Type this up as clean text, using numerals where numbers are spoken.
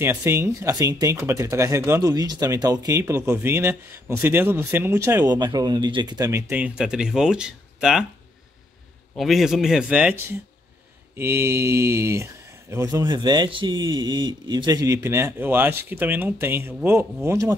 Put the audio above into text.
Tem assim tem que a bateria tá carregando, o lead também tá ok, pelo que eu vi, né? Não sei dentro do C no multi-IO, mas pelo lead aqui também tem, tá 3 volts, tá? Vamos ver resumo reset e resumo reset e sleep, né? Eu acho que também não tem. Eu vou de uma.